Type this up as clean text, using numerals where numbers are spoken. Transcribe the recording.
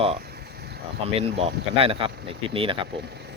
คอมเมนต์บอกกันได้นะครับ ในคลิปนี้นะครับผม